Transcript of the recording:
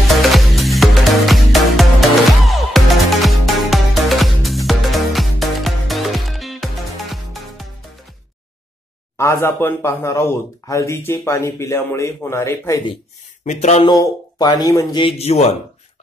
आज आपण पाहणार आहोत हळदीचे पाणी पिल्यामुळे होणारे फायदे. मित्रांनो, पाणी म्हणजे जीवन.